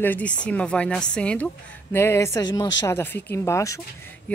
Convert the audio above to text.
De cima vai nascendo, né? Essas manchadas ficam embaixo e